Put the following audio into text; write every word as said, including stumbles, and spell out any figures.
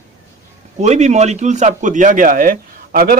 कोई भी मॉलिक्यूल्स आपको दिया गया है, अगर।